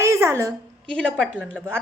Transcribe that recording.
काही झालं की हिला पटलं.